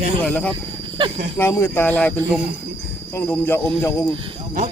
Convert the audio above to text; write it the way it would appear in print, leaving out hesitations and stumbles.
ไม่ไหวแล้วครับ หน้ามืดตาลายเป็นลม ต้องดมยาอมยาอง